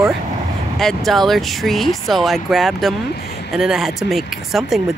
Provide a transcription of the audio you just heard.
At Dollar Tree, so I grabbed them, and then I had to make something with